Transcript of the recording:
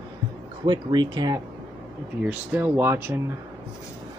Quick recap, if you're still watching.